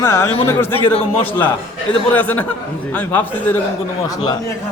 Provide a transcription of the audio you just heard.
না, আমি মনে করছি কি এরকম মশলা, এই যে পরে আছে না, আমি ভাবছি যে এরকম কোনো মশলা।